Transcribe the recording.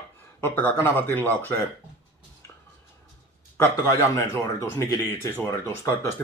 Ottakaa kanavatilaukseen. Kattokaa Jannen suoritus, Niki Diitsin suoritus. Toivottavasti.